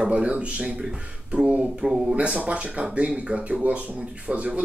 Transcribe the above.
Trabalhando sempre nessa parte acadêmica que eu gosto muito de fazer. Eu vou